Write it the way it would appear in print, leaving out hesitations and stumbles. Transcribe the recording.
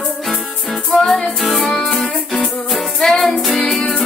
What if the one who was meant for you?